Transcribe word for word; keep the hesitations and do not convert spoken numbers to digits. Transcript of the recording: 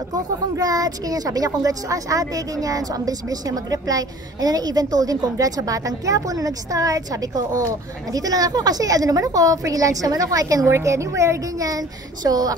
Coco, congrats, ganyan. Sabi niya, congrats to us, ate, ganyan. So, ang bilis-bilis niya mag-reply. And then I even told him, congrats sa Batang Quiapo nung nag-start. Sabi ko, oh, andito lang ako kasi ano naman ako, freelance naman ako, I can work anywhere, ganyan. So,